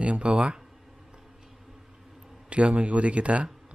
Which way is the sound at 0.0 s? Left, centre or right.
Right.